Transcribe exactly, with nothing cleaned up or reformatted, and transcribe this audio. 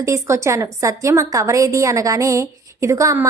తీసుకొచ్చాను. సత్యం ఆ కవరేది అనగానే, ఇదిగో అమ్మా.